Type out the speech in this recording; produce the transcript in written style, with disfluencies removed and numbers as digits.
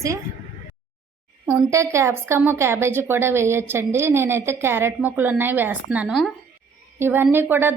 ఉంటే capsicum, cabbage కూడా వేయొచ్చండి. నేనైతే క్యారెట్ ముక్కలు ఉన్నాయి వేస్తున్నాను. ఇవన్నీ కూడా.